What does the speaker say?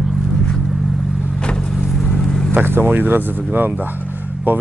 Tak to, moi drodzy, wygląda.